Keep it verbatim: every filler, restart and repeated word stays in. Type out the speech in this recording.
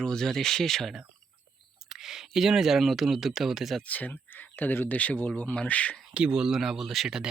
অজুহাতে শেষ হয় না। এই জন্য যারা নতুন উদ্যোক্তা হতে চাচ্ছেন তাদের উদ্দেশ্যে বলবো, মানুষ কী বললো না বললো সেটা।